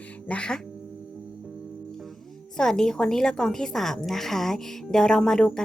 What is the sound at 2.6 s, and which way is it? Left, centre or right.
Speech, centre.